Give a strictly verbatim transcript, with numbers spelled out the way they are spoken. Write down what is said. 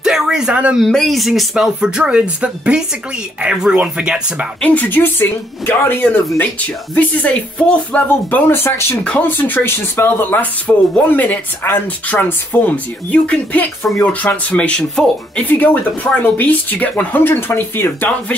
There is an amazing spell for druids that basically everyone forgets about. Introducing Guardian of Nature. This is a fourth level bonus action concentration spell that lasts for one minute and transforms you. You can pick from your transformation form. If you go with the Primal Beast, you get one hundred twenty feet of dark vision.